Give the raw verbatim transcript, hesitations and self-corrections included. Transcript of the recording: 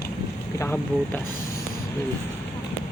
Pinakabutas. Yun.